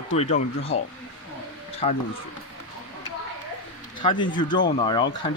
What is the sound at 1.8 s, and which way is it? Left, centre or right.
Speech, centre.